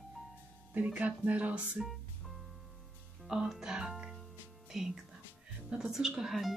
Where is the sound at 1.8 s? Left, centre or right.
Centre.